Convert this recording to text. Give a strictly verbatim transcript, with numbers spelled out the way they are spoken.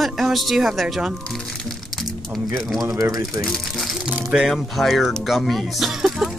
How much do you have there, John? I'm getting one of everything. Vampire gummies.